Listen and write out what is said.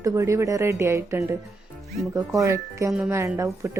പുട്ടുപൊടി ഇവിടെ റെഡി ആയിട്ടുണ്ട്. നമുക്ക് കുഴക്കൊന്നും വേണ്ട, ഉപ്പിട്ട്.